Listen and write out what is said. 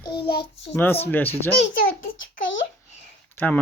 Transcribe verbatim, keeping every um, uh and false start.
İyileşeceğim. Nasıl yaşayacağım? Dur şurada çıkayım. Tamam.